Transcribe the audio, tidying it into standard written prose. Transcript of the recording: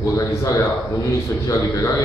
Organizarea Uniunii Social-Liberale.